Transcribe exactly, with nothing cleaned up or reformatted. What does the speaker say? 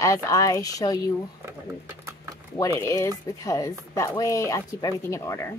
As I show you what it is, because that way I keep everything in order.